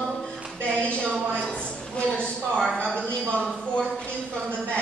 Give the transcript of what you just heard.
Beige and white winter scarf, I believe on the fourth pew from the back.